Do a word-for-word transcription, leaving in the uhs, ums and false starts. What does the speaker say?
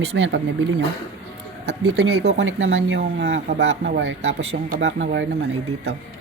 Mismo yan pag nabili nyo. At dito nyo i-connect naman yung uh, kabaak na wire. Tapos yung kabaak na wire naman ay dito.